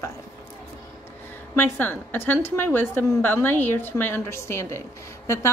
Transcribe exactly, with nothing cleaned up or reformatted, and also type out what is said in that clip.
Five. My son, attend to my wisdom and bound thy ear to my understanding, that thou